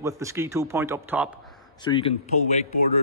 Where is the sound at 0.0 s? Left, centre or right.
Centre.